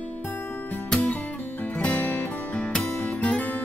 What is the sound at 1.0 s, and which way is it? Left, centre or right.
Music, left.